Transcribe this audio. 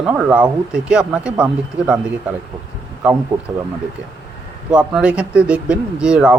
রাহু থেকে আপনাকে বাম দিক থেকে ডান দিকে কালেক্ট করতে, কাউন্ট করতে হবে আপনাদেরকে। তো আপনারা এক্ষেত্রে দেখবেন যে রাহু।